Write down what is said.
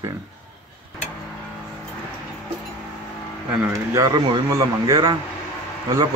Bueno, ya removimos la manguera. No es la